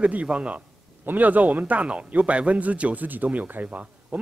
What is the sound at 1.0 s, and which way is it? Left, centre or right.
A man's voice, right.